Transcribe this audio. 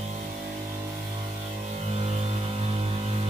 (no speech)